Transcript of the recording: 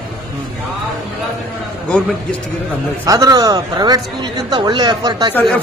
Government ಗೆಸ್ಟ್ಗೆ ಇರೋದು 12. ಆದ್ರೂ private ಸ್ಕೂಲ್ಗಿಂತ ಒಳ್ಳೆ ಎಫರ್ಟ್ ಹಾಕಿ.